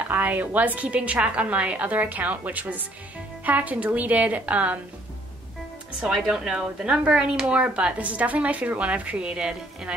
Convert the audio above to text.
I was keeping track on my other account, which was hacked and deleted, so I don't know the number anymore, but this is definitely my favorite one I've created, and I